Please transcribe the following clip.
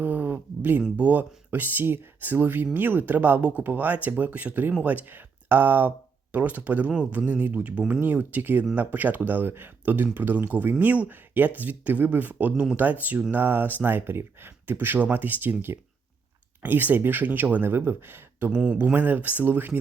Блін, бо ось ці силові міли треба або купувати, або якось отримувати, а просто в подарунок вони не йдуть. Бо мені от тільки на початку дали один подарунковий міл, і я звідти вибив одну мутацію на снайперів, типу, що ламати стінки. І все, більше нічого не вибив. Тому, бо в мене в силових мілів.